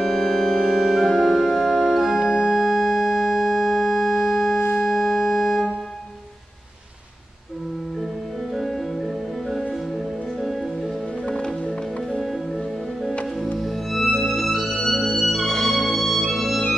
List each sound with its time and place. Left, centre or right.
0.0 s organ: centre
0.7 s organ: centre
2.6 s music: centre
4.8 s organ: centre
8.5 s music: centre
11.2 s music: left
12.2 s music: centre